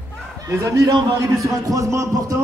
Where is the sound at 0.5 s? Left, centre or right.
Right.